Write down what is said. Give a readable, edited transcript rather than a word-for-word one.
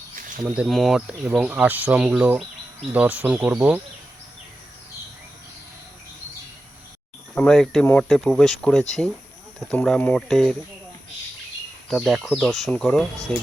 আমাদের মঠ এবং আশ্রমগুলো দর্শন করব। আমরা একটি মঠে প্রবেশ করেছি, তো তোমরা মঠের টা দেখো, দর্শন করো। সেই।